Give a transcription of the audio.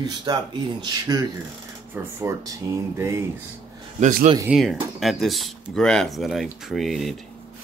You stop eating sugar for 14 days. Let's look here at this graph that I've created.